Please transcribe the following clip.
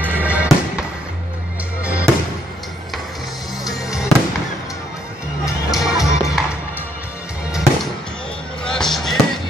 Рождения.